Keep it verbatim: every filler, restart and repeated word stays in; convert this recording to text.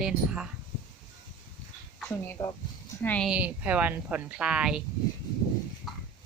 ล่นนะคะ ช่วงนี้ก็ให้ไพวันผ่อนคลาย